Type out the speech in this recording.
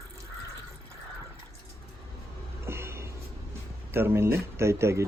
Terminal ടൈറ്റാക്കി.